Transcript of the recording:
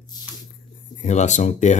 Em relação terra.